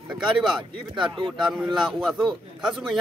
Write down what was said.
တကးဒံးဘၣ် ဒ်ပတၢ်တိာ်တၢ်မုၢ်လၢ်အိၣ်အသိး ခါဆူမဲာ်ညါ